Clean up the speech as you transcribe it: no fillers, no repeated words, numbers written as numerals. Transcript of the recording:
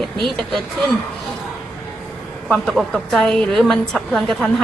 ตุนี้จะเกิดขึ้น ความตกอกตกใจหรือมันฉับพลันกระทันหัน